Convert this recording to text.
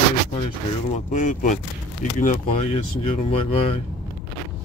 Paylaşmayı, yorum atmayı unutmayın. İyi günler, kolay gelsin diyorum. Bay bay.